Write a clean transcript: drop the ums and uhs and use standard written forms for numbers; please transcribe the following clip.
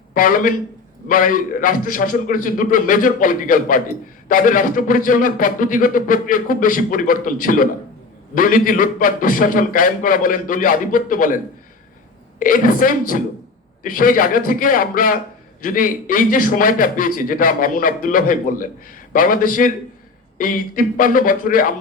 Parliament মানে রাষ্ট্র শাসন করেছে দুটো major political party, তাদের রাষ্ট্র পরিচালনার পদ্ধতিগত প্রক্রিয়া খুব বেশি পরিবর্তন ছিল না। দুর্নীতি, লুটপাট, দুঃশাসন কায়েম করা বলেন, দলীয় আধিপত্য বলেন, এটা সেম ছিল। তো সেই জায়গা থেকে আমরা যদি এই যে সময়টা পেয়েছি, যেটা মামুন আব্দুল্লাহ ভাই বললেন, বাংলাদেশের এই 53 বছরে।